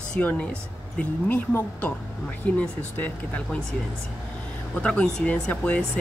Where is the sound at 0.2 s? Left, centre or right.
Centre.